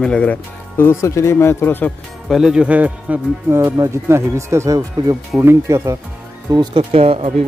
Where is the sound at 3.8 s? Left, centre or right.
Right.